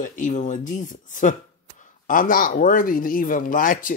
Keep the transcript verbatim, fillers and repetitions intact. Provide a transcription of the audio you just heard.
it even with Jesus. I'm not worthy to even latch it.